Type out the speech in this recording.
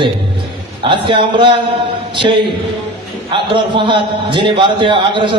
আজকে আমরা সেই আবরার ফাহাদ, যিনি ভারতীয় আগ্রাসন।